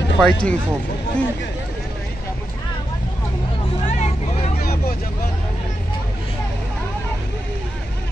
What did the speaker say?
Fighting for.